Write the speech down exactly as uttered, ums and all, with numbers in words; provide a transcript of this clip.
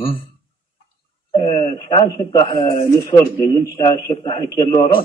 آه، ساعة شطح نيسورديين، ساعة شطح كي l'euro.